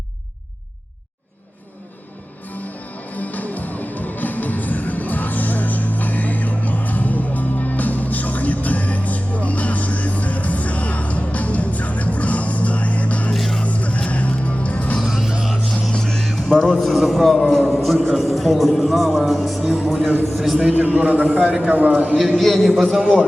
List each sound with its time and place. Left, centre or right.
3.1 s music: left
13.3 s music: centre
13.7 s music: left
15.0 s music: centre
15.9 s music: centre
16.5 s music: centre
16.9 s a man's voice: centre
20.7 s a man's voice: right
22.3 s a man's voice: centre